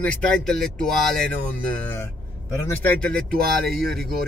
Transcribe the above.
Onestà intellettuale non... Per onestà intellettuale io i rigori